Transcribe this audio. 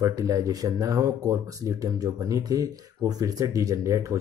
Fertilisation ना हो, corpus luteum जो बनी थी वो फिर से डिजनरेट हो।